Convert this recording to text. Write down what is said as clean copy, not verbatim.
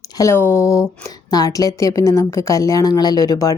Hello, നാട്ടിലെത്തിയ പിന്നെ നമുക്ക് കല്യാണങ്ങളെല്ലാം ഒരുപാട്.